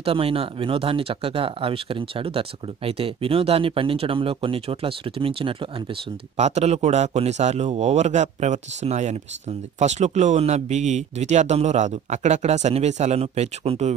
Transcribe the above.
సున్నితమైన వినోదాన్ని చక్కగా ఆవిష్కరించాడు దర్శకుడు. అయితే వినోదాన్ని పండించడంలో కొన్ని చోట్ల శృతిమించినట్లు అనిపిస్తుంది. పాత్రలు కూడా కొన్నిసార్లు ఓవర్ గా ప్రవర్తిస్తున్నాయి అనిపిస్తుంది. ఫస్ట్ లుక్ లో ఉన్న బిగి ద్వితీయార్థంలో రాదు. అక్కడక్కడ సన్నివేశాలను పేర్చుకుంటూ.